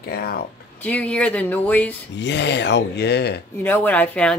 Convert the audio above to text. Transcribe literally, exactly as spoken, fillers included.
Out. Do you hear the noise? Yeah, oh yeah. You know what I found?